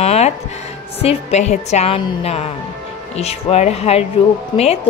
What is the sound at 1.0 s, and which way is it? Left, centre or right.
A woman's voice, left.